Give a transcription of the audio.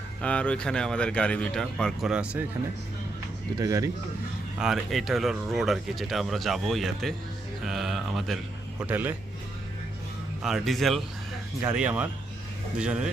আর ওইখানে আমাদের গাড়ি দুইটা পার্ক করা আছে, এখানে দুইটা গাড়ি। আর এটা হলো রোড আর কি, যেটা আমরা যাব ইয়াতে আমাদের হোটেলে। আর ডিজেল গাড়ি আমার দুজনের।